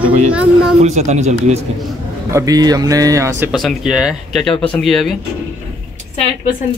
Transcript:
देखो ये फुल शैतानी चल रही है इसकी। अभी हमने यहाँ से पसंद किया है, क्या क्या पसंद किया है अभी? शर्ट पसंद।